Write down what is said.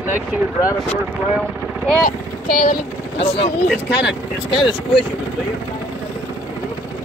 Next year, driving first round. Yeah. Okay, let me. I don't know. It's kind of squishy, but